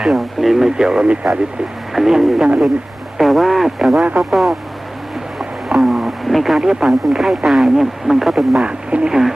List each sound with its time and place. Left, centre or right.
0.0 s speech: centre
5.4 s a sound: centre
6.6 s speech: centre
8.6 s speech: centre